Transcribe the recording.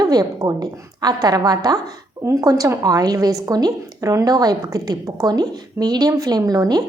వేపుకోండి. ఆ తర్వాత ఇంకొంచెం ఆయిల్ వేసుకొని రెండో వైపుకి తిప్పుకొని మీడియం ఫ్లేమ్లోనే.